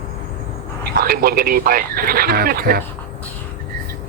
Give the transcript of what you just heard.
ขึ้นบนก็ดีไป ครับครับ